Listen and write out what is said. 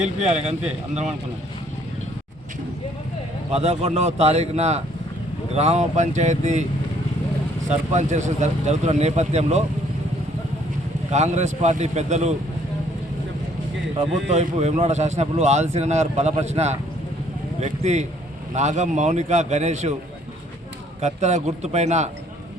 గెలిపించాలి అంతే అందరం అనుకున్నాం. 11వ తారీఖున గ్రామ పంచాయతీ సర్పంచ్ ఎలక్షన్ జరుగుతున్న నేపథ్యంలో కాంగ్రెస్ పార్టీ పెద్దలు ప్రభుత్వ వైపు వేములవాడ శాసనసభ్యులు ఆదిశీన గారు బలపరిచిన వ్యక్తి నాగం మౌనిక గణేష్ కత్తెర గుర్తుపైన.